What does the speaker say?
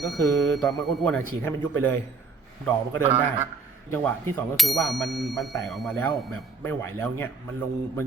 ก็คือตอนมันอ้วนๆอ่ะฉีดให้มันยุบไปเลย ดอกมันก็เดินได้ จังหวะที่สองก็คือว่ามันแตกออกมาแล้วแบบไม่ไหวแล้วเงี้ยมันลงมัน